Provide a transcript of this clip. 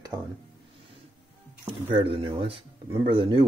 Ton compared to the new ones. But remember, the new